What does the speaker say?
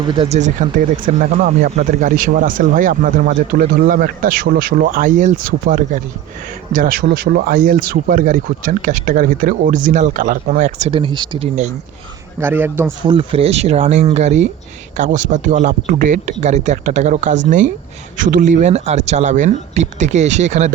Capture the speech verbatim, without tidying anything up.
যে যেখান থেকে দেখছেন না কেন, আমি আপনাদের গাড়ি সেবা রাসেল ভাই আপনাদের মাঝে তুলে ধরলাম একটা ষোলো ষোলো আইএল সুপার গাড়ি। যারা ষোলো ষোলো আইএল সুপার গাড়ি খুঁজছেন, ক্যাশ টাকার ভিতরে অরিজিনাল কালার, কোনো অ্যাক্সিডেন্ট হিস্ট্রি নেই, গাড়ি একদম full fresh running গাড়ি, কাগজপাতি all up to date, গাড়িতে একটা টাকারও কাজ নেই, শুধু নেবেন আর চালাবেন। টিপ থেকে এসে এখানে।